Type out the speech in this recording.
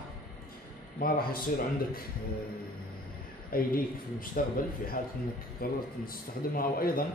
ما راح يصير عندك اي leak في المستقبل في حالة انك قررت ان تستخدمها، أو أيضا.